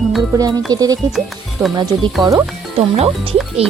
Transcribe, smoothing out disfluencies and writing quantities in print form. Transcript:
সুন্দর করে আমি কেটে রেখেছি। তোমরা যদি করো তোমরাও ঠিক এই।